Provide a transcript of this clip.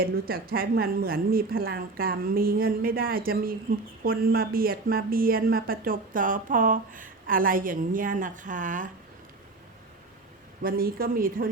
รู้จักใช้มันเหมือนมีพลังกรรม มีเงินไม่ได้จะมีคนมาเบียดมาเบียนมาประจบสอพออะไรอย่างเงี้ยนะคะ วันนี้ก็มีเท่า